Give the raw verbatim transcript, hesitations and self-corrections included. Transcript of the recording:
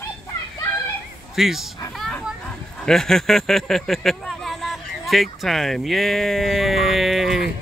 Please. Cake time. Yay.